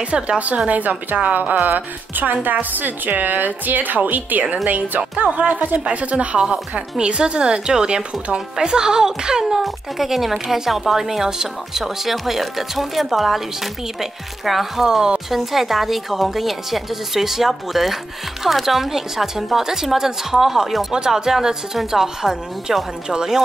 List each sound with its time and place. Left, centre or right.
0.0 s a woman's voice: right
5.9 s a woman's voice: right; by 13.4 s centre
14.4 s speech: centre